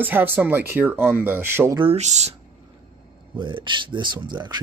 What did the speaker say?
Have some like here on the shoulders, which this one's actually